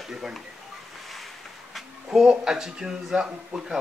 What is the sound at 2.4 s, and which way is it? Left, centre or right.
Speech, centre.